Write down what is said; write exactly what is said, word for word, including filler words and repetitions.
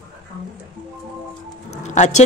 अच्छे।